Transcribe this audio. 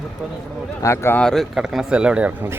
ആ കാറ് കിടക്കണ സ്ഥലം എവിടെ കിടക്കണത്?